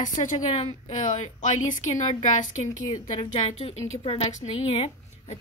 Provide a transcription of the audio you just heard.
सच अगर हम oily skin और ड्राई स्किन की तरफ जाएं तो इनके प्रोडक्ट्स नहीं हैं।